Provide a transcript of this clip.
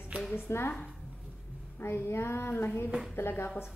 Pages na. Ayan, mahilig talaga ako sa